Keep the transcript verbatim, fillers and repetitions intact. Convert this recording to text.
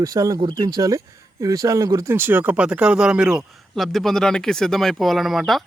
విషయాలను గుర్తించాలి. ఈ విషయాలను గుర్తించి ఈ యొక్క పథకాల ద్వారా మీరు లబ్ధి పొందడానికి సిద్ధమైపోవాలన్నమాట.